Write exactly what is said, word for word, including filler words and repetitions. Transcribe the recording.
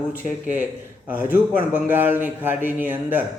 છે કે હજુ પણ બંગાળની ખાડીની અંદર.